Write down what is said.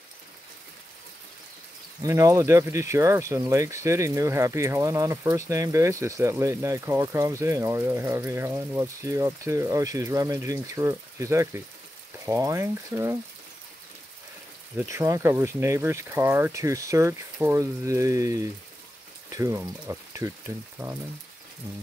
I mean, all the deputy sheriffs in Lake City knew Happy Helen on a first-name basis. That late-night call comes in. Oh, yeah, Happy Helen, what's she up to? Oh, she's rummaging through. She's actually pawing through the trunk of her neighbor's car to search for the tomb of Tutankhamun.